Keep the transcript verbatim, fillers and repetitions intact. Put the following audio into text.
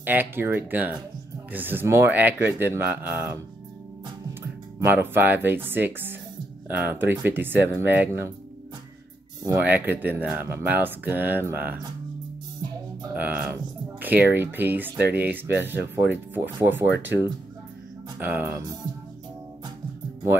Accurate gun. This is more accurate than my um, Model five eighty-six uh, three fifty-seven Magnum. More accurate than uh, my mouse gun, my um, carry piece, thirty-eight special, forty-four four four two. Um, more